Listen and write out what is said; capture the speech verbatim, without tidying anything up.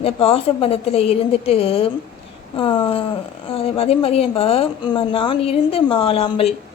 இந்த பாசபந்தத்தில் இருந்துட்டு அதே மாதிரி நம்ம நான் இருந்து மாளாமல்.